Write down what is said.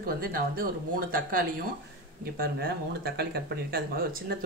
வந்து நான் வந்து ஒரு 3 தக்காளியும் இங்கே பாருங்கள், 3 தக்காளி கட் பண்ணியிருக்கேன். அது மாதிரி ஒரு சின்ன